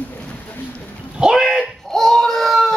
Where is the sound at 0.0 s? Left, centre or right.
Left.